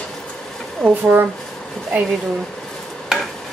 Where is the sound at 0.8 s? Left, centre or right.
Right.